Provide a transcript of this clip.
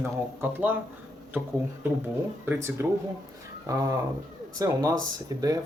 Котла таку трубу 32-гу. Це у нас іде.